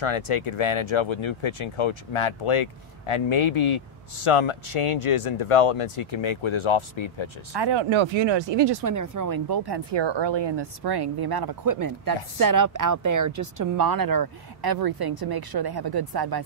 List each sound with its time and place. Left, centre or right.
0.0 s speech: left
7.5 s speech: right
8.9 s speech: right